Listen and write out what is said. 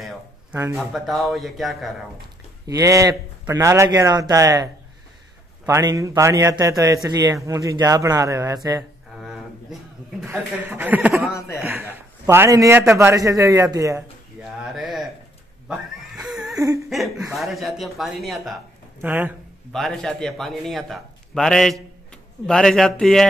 हाँ जी। अब बताओ ये क्या कर रहा हूँ? ये पनाला घेरा होता है, पानी पानी आता है तो इसलिए ऊंची जा बना रहे हो ऐसे। पानी कहाँ से आएगा? पानी नहीं आता, बारिश से ही आती है। यार बारिश आती है, पानी नहीं आता। हाँ? बारिश आती है, पानी नहीं आता। बारिश आती है।